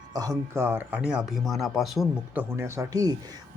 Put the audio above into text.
अहंकार आणि अभिमानापासून मुक्त होण्यासाठी.